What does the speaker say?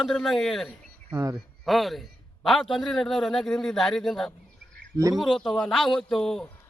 ತೊಂದ್ರೆ ಇಲ್ದಂಗೆ ಆಗ್ಯದ ರೀ. ಹಾಂ ರೀ. ಹ್ಞೂ ರೀ, ಭಾಳ ತೊಂದ್ರೆ ನಡೆದವ್ರಿ ಅನೇಕದಿಂದ ಈ ದಾರಿದಿಂದ. ಹುಡುಗರು ಹೋಗ್ತಾವ, ನಾವು ಹೋಗ್ತೇವೆ.